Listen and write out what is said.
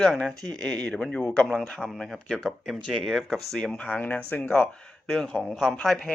รื่องนะที่ AEW กำลังทำนะครับ เกี่ยวกับ MJF กับ CM Punk นะ ซึ่งก็เรื่องของความพ่ายแพ้